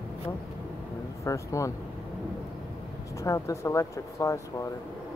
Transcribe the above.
Oh, here's the first one. Let's try out this electric fly swatter.